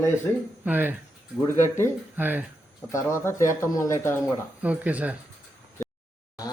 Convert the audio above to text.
వేసి గుడి కట్టి తర్వాత తీర్థం మొదలెట్టారు అనమాట. Okay sir.